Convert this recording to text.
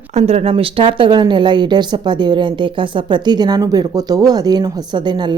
ಅಂದ್ರೆ ನಮ್ಮ ಇಷ್ಟಾರ್ಥಗಳನ್ನೆಲ್ಲ ಈಡೇರ್ಸಪ್ಪ ದೇವ್ರೆ ಅಂತ ಏಕಾಸ ಪ್ರತಿದಿನಾನು ಬೇಡ್ಕೋತವು. ಅದೇನು ಹೊಸದೇನಲ್ಲ.